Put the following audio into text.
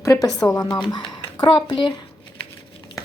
Приписала нам краплі.